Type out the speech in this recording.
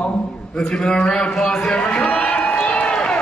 Let's give it a round of applause there. Come on!